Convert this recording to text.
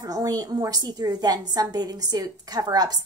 Definitely more see-through than some bathing suit cover-ups.